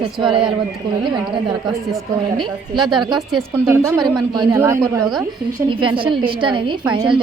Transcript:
సచివాలయాల వద్దకు వెళ్ళి వెంటనే దరఖాస్తు చేసుకోవాలండి. ఇలా దరఖాస్తు చేసుకున్న తర్వాత మరి మనకి ఈ నెలాఖరులోగా ఈ పెన్షన్ లిస్ట్ అనేది ఫైనల్.